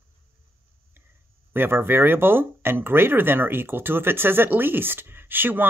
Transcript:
We have our variable and greater than or equal to if it says at least. She wants